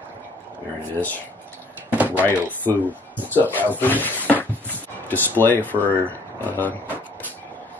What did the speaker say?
There it is. Ryofu. What's up, Ryofu? Display for